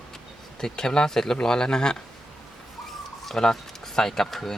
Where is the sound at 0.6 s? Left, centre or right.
Centre.